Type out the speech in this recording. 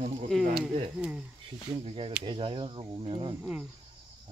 것 같기도 한데 실제는 그게 아니고 대자연으로 보면은.